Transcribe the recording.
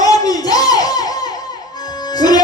की जय। सूर्य।